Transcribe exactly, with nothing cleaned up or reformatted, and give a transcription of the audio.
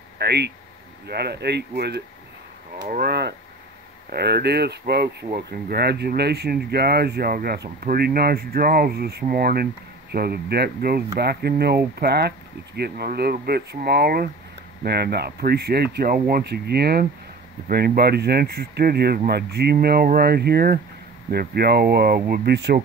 Eight. Got an eight with it. All right. There it is, folks. Well, congratulations, guys. Y'all got some pretty nice draws this morning. So the deck goes back in the old pack. It's getting a little bit smaller. And I appreciate y'all once again. If anybody's interested, here's my Gmail right here. If y'all uh, would be so